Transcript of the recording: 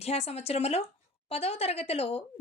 విద్యా సంవత్సరంలో 10వ తరగతిలో.